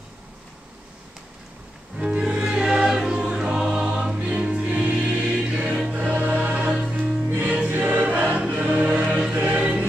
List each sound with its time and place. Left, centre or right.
2.0 s music: centre
3.5 s choir: centre
6.1 s choir: right
6.9 s music: centre
7.6 s choir: right
7.9 s choir: right
8.4 s choir: centre
8.6 s music: right